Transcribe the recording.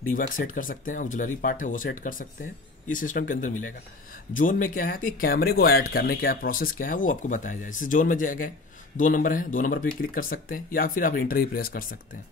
डीवैक set कर सकते हैं, ऑक्सिलरी पार्ट है वो सेट कर सकते हैं, ये सिस्टम के अंदर मिलेगा। जोन में क्या है कि कैमरे को ऐड करने क्या प्रोसेस क्या है वो आपको बताया जाए। जैसे जोन में जाएगा, 2 नंबर है, 2 नंबर पे क्लिक कर सकते हैं या फिर आप इंटर ही प्रेस कर सकते हैं।